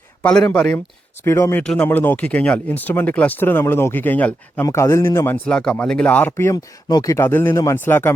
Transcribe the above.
പലരും പറയും സ്പീഡോമീറ്റർ നമ്മൾ നോക്കിക്കഴിഞ്ഞാൽ, ഇൻസ്ട്രുമെൻറ്റ് ക്ലസ്റ്റർ നമ്മൾ നോക്കിക്കഴിഞ്ഞാൽ നമുക്ക് അതിൽ നിന്ന് മനസ്സിലാക്കാം, അല്ലെങ്കിൽ RPM നോക്കിയിട്ട് അതിൽ നിന്ന് മനസ്സിലാക്കാം.